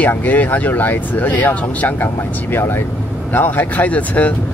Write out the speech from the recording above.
2个月他就来一次，而且要从香港买机票来，然后还开着车。